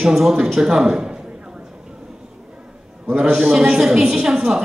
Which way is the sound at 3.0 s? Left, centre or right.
Right.